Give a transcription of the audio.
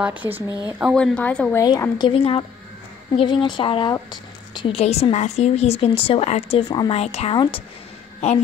Watches me. Oh, and by the way, I'm giving a shout out to Jason Matthew. He's been so active on my account, and